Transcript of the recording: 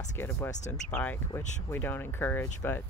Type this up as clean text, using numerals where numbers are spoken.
Basket of Weston's bike, which we don't encourage, but